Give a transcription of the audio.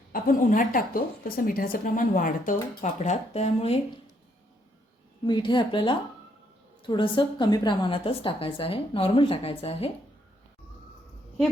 आपण उन्हात टाकतो तसं मिठाचं प्रमाण वाढतं पापडात, त्यामुळे मीठ हे आपल्याला थोडंसं कमी प्रमाणातच टाकायचं आहे, नॉर्मल टाकायचं आहे. हे.